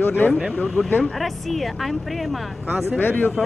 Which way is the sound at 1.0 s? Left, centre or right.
Centre.